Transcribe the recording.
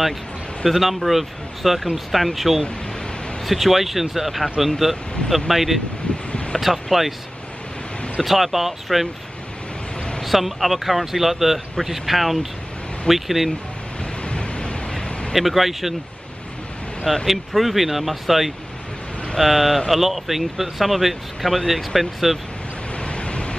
Like, there's a number of circumstantial situations that have happened that have made it a tough place. The Thai baht strength, some other currency like the British pound weakening, immigration improving, I must say, a lot of things, but some of it's come at the expense of